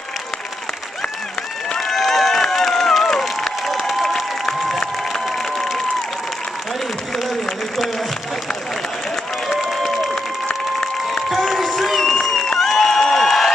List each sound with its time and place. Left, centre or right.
1.8 s crowd: centre
5.2 s applause: centre
10.1 s applause: centre
11.2 s a sound: centre
12.5 s crowd: centre